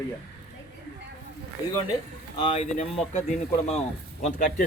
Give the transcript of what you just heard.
ఇదిగోండి, ఇది నిమ్మ మొక్క. దీన్ని కూడా మనం కొంత కట్.